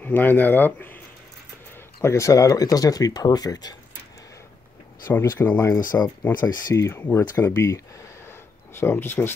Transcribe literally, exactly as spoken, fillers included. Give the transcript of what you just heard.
Line that up. Like I said, I don't, it doesn't have to be perfect. So I'm just gonna line this up once I see where it's gonna be. So I'm just gonna